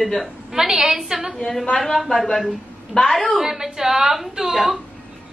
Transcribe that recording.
Sekejap. Mana yang handsome tu? Yang baru lah, baru-baru. Baru. Macam tu. Sekejap.